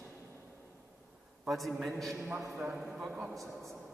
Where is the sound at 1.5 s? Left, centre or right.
Centre.